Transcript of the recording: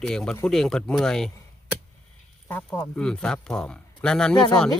เองบัดขุดเองผัดเมื่อย ซับพร้อม ซับพร้อมนั่นๆมีซ่อน